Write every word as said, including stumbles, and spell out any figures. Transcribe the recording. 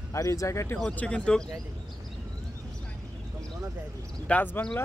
আর এই জায়গাটি হচ্ছে কিন্তু ডাচ বাংলা।